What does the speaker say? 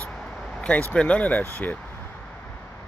Can't spend none of that shit.